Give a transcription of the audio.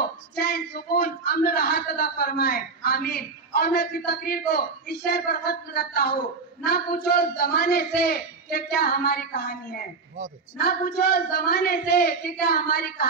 चैन, सुकून, अमन, राहत अता फरमाए, आमीन। और मैं अपनी तकरीर को इस शेर पर खत्म करता हूँ। ना पूछो जमाने से कि क्या हमारी कहानी है, ना पूछो जमाने से कि क्या हमारी कहानी।